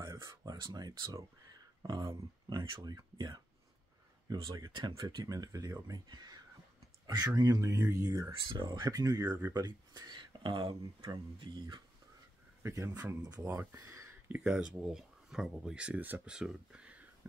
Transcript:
Last night. So, actually, yeah, it was like a 10-15 minute video of me ushering in the new year. So happy new year, everybody. From the vlog, you guys will probably see this episode.